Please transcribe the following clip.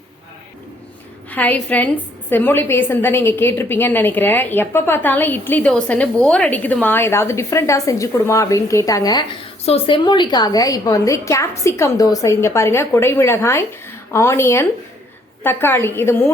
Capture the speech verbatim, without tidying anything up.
Hi friends, செம்மொழி பேசுன்னு தான் நீங்கள் கேட்டிருப்பீங்கன்னு நினைக்கிறேன். எப்போ பார்த்தாலும் இட்லி தோசைன்னு போர் அடிக்குதுமா, ஏதாவது டிஃப்ரெண்ட்டாக செஞ்சு கொடுமா அப்படின்னு கேட்டாங்க. ஸோ செம்மொழிக்காக இப்போ வந்து கேப்சிகம் தோசை. இங்கே பாருங்கள், குடைமிளகாய், ஆனியன், தக்காளி, இது மூணு.